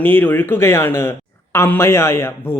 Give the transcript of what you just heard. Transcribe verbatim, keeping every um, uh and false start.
കണ്ണീരൊഴുക്കുകയാണ് അമ്മയായ ഭൂമി.